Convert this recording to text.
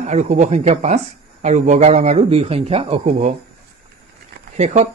আৰু শুভ সংখ্যা 5 আৰু বগা ৰং আৰু 2 সংখ্যা অশুভ। শেষত।